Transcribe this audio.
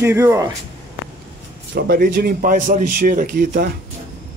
Aqui, viu, ó? Trabalhei de limpar essa lixeira aqui, tá?